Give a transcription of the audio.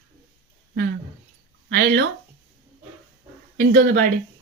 അയള്ളൂ. എനിക്കൊന്ന് പാടി.